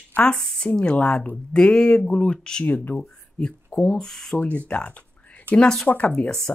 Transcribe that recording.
Assimilado, deglutido e consolidado. E na sua cabeça?